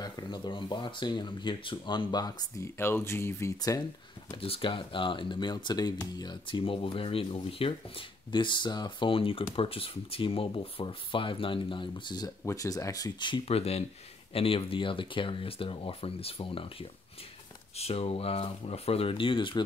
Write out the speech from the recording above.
Back with another unboxing, and I'm here to unbox the LG V10. I just got in the mail today the T-Mobile variant over here. This phone you could purchase from T-Mobile for $5.99, which is actually cheaper than any of the other carriers that are offering this phone out here. So without further ado, there's really